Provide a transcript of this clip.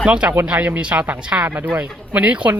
นอกจากคนไทยยังมีชาวต่างชาติมาด้วย วันนี้คน